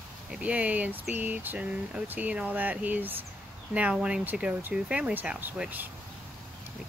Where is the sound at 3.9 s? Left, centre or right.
Centre.